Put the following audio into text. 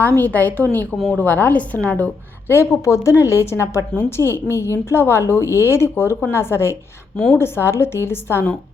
స్వామి దయతో నీకు 3 వరాలు ఇస్తున్నాడు. రేపు పొద్దున లేచినప్పటి నుంచి మీ ఇంట్లో వాళ్ళు ఏది కోరుకున్నా సరే 3 సార్లు తీరుస్తాను.